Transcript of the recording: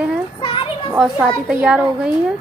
हैं और स्वाति तैयार हो गई है।